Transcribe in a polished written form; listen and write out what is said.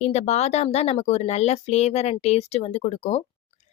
இந்த பாதாம் தான் நமக்கு ஒரு நல்ல flavour and taste வந்து கொடுக்கும்.